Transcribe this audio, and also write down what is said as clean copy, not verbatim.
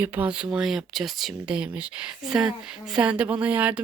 Pansuman yapacağız şimdi Emir. Sen de bana yardım.